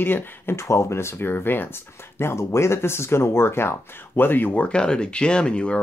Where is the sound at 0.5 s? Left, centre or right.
Left.